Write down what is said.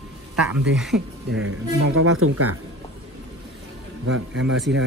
Tạm thế để mong các bác thông cảm. Vâng, em xin.